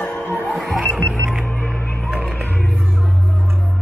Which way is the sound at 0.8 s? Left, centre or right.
Left.